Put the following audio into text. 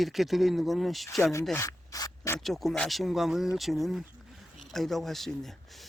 이렇게 들어있는 거는 쉽지 않은데 조금 아쉬운 감을 주는 아이라고 할 수 있네요.